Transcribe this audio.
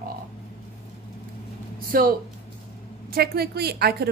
All. So technically I could